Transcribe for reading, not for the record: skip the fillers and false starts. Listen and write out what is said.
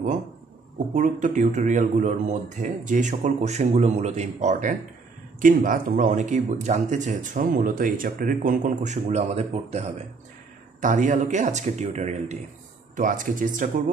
উপরোক্ত টিউটোরিয়ালগুলোর মধ্যে যে সকল কোশ্চেনগুলো মূলত ইম্পর্ট্যান্ট, কিংবা তোমরা অনেকেই জানতে চেয়েছো মূলত এই চ্যাপ্টারে কোন কোন কোশ্চেনগুলো আমাদের পড়তে হবে, তারই আলোকে আজকের টিউটোরিয়ালটি। তো আজকে চেষ্টা করব।